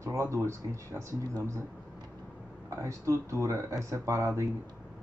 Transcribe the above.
Controladores, que a gente assim digamos, né? A estrutura é separada em